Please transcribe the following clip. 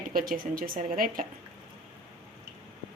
బయటకు వచ్చేసింది చూసారు కదా ఇట్లా.